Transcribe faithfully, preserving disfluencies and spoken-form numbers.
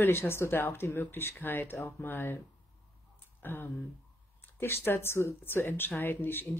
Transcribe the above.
Natürlich hast du da auch die Möglichkeit, auch mal ähm, dich dazu zu entscheiden, dich in